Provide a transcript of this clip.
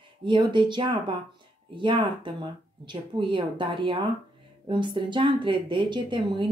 Eu degeaba, iartă-mă, începu eu, dar ea îmi strângea între degete.